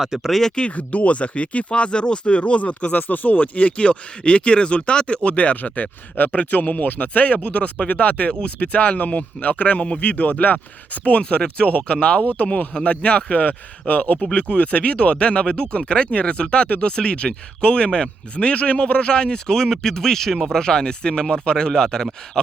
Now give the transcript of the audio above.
При яких дозах, в які фази росту і розвитку застосовувати і які результати одержати при цьому можна. Це я буду розповідати у спеціальному окремому відео для спонсорів цього каналу. Тому на днях опублікую це відео, де наведу конкретні результати досліджень, коли ми знижуємо врожайність, коли ми підвищуємо врожайність цими морфорегуляторами. А